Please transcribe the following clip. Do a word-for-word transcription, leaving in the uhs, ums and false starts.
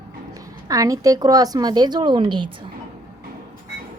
आणि ते क्रॉसमध्ये जुळवून घ्यायचं.